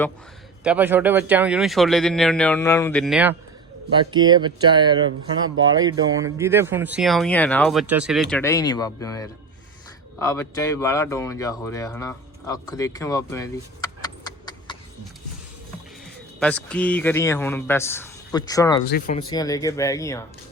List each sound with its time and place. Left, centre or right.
0.6 s speech: centre
4.3 s speech: centre
16.4 s speech: centre
18.9 s speech: left
19.3 s speech: centre